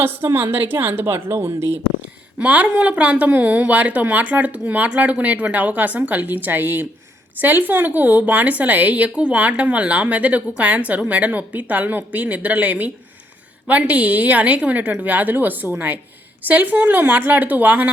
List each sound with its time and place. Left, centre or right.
0.3 s a woman's voice: right
2.4 s a woman's voice: right